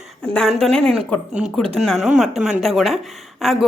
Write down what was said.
దాంతోనే నేను కుడుతున్నాను మొత్తం అంతా కూడా. ఆ.